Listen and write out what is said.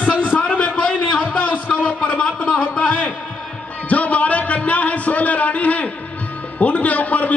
संसार में कोई नहीं होता, उसका वो परमात्मा होता है। जो 12 कन्या है, 16 रानी है, उनके ऊपर भी।